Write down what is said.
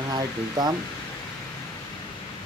2,8 triệu.